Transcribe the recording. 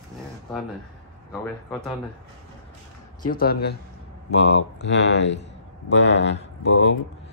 Nè, tên nè, cậu kìa, coi tên nè, chiếu tên coi. 1 2 3 4.